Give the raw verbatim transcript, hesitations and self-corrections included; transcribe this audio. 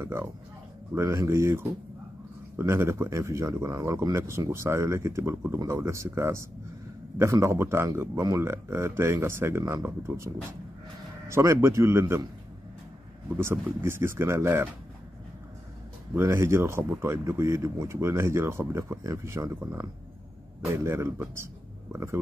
Gaaw. Bu la neexee nga yëy ko, bu la neexee nga def ko infusion di ko naan, wala comme nekk sunguf, saa yoo lekkee tibbal ko du mu ndaw, def si kaas, def ndox bu tàng ba mu tey, nga segg naan ndox bi, tuur sunguf. Soo amee bët yu lëndëm, bëgg sa gis-gis gën a leer, bu la neexee jëlal xob bu tooy bi di ko yëy di muuc, bu la neexee jëlal xob bi def ko infusion di ko naan, day leeral bët ba dafay.